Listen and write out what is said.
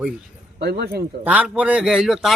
হয়েছে। তারপরে গেল।